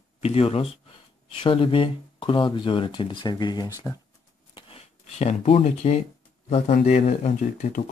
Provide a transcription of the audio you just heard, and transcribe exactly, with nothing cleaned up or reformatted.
Biliyoruz. Şöyle bir kural bize öğretildi sevgili gençler. Yani buradaki zaten değeri öncelikle dokuz.